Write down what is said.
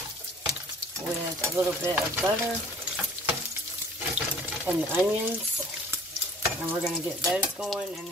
With a little bit of butter and the onions, and we're going to get those going. And